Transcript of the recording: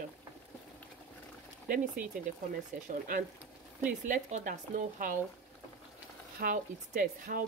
Let me see it in the comment section, and please let others know how it tastes, how